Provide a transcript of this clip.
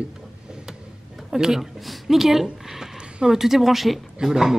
Ok, voilà. Nickel. Bon, bah, tout est branché. Et voilà.